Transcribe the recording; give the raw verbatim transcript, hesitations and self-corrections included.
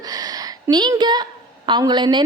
நீங்கள் அவங்கள.